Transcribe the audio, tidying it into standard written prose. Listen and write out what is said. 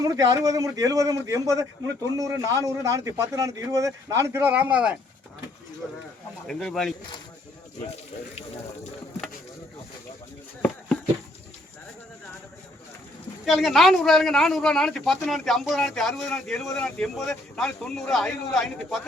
360, 370, 380, 390, 400, 410, 420, 420 Ramanathan. கேளுங்க, 400 ரூபாய்ங்க, 400 ரூபா, 410, 450, 460, 470, 480, 490, 500, 510.